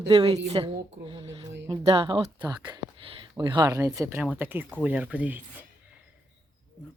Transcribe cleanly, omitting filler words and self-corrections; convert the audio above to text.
Дивіться. Мокрого немає. Да, от так. Ой, гарний це прямо такий колір, подивіться. Ну,